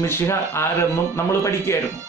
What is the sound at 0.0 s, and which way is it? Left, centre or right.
Speech, left.